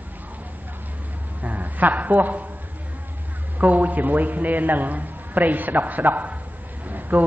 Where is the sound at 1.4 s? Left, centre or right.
Right.